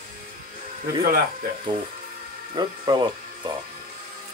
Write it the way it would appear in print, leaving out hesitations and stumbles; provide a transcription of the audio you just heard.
Nytkö lähtee? Tuu. Nyt pelottaa.